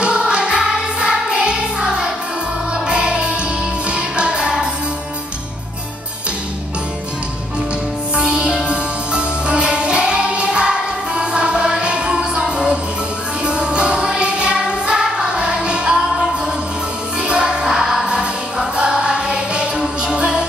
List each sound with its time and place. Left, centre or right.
0.0 s music: right
8.2 s music: right
17.2 s music: right
18.0 s music: right